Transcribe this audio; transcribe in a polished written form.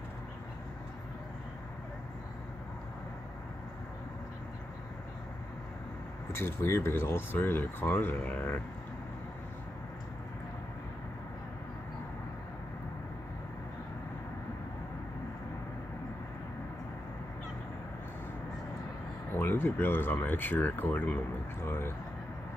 Which is weird because all three of their cars are there. Oh, I don't think realize I'm actually recording them actually.